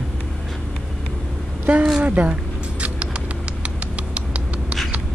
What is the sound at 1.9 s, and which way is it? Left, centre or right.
Speech, right.